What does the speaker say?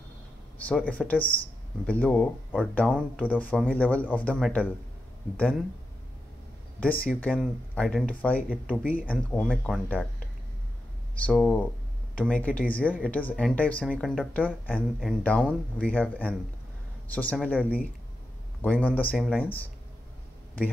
So if it is below or down to the Fermi level of the metal, then this you can identify it to be an ohmic contact. So to make it easier, it is n-type semiconductor and in down we have N. So similarly, going on the same lines, we